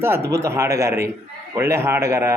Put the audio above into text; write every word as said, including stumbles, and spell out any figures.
ಅದ್ಭುತ ಹಾಡುಗಾರ ರೀ, ಒಳ್ಳೆಯ ಹಾಡುಗಾರ.